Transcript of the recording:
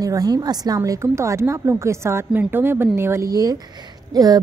रहीम। अस्सलाम वालेकुम। तो आज मैं आप लोगों के साथ मिनटों में बनने वाली ये।